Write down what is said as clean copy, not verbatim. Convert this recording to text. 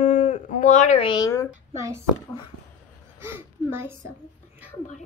Watering myself. Myself. Not watering.